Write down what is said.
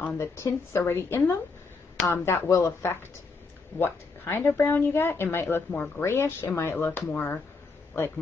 On the tints already in them, that will affect what kind of brown you get. It might look more grayish, it might look more like